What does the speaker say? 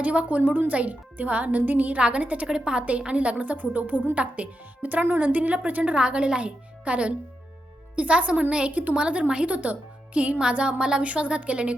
जेव्हा कोलमडून जाईल तेव्हा नंदिनी रागाने त्याच्याकडे पाहते आणि लग्नाचा फोटो फोडून टाकते. मित्रांनो, नंदिनीला प्रचंड राग आलेला आहे, कारण तिचं असं म्हणणं आहे की तुम्हाला जर माहीत होतं की मला विश्वासघात केल्याने.